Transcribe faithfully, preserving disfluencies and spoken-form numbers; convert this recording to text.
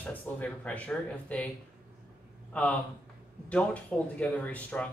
That's low vapor pressure. If they um, don't hold together very strongly,